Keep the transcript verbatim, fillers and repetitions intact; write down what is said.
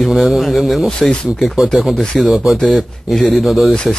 Né? Eu, eu, eu não sei se, o que, que pode ter acontecido. Ela pode ter ingerido uma dose excessiva.